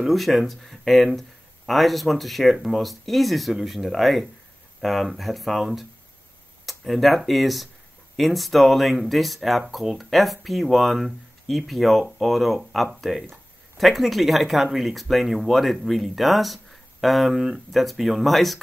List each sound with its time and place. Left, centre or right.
0.0 s speech: centre